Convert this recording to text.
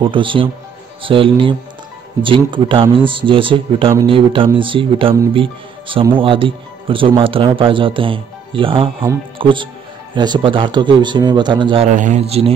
Potassium, selenium, zinc, vitamin जैसे vitamin A, vitamin C, vitamin B समूह आदि प्रचुर मात्रा में पाए जाते हैं। यहाँ हम कुछ ऐसे पदार्थों के विषय में बताने जा रहे हैं जिन्हें।